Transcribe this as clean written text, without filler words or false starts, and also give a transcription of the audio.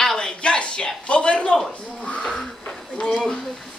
Але я ще повернусь.